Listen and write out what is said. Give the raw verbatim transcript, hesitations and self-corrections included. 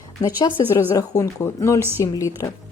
На час із розрахунку нуль цілих сім десятих літра.